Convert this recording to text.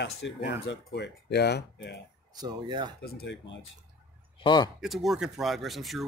It warms up quick. Yeah. Yeah. So yeah, doesn't take much. Huh. It's a work in progress. I'm sure.